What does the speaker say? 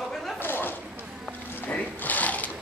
What we live for. Ready?